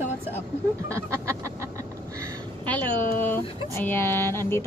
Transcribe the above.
What's up? Hello. Ayan, andito.